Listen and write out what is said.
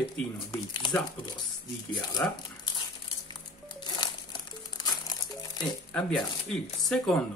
Bigliettino di Zapdos di Chiara e abbiamo il secondo.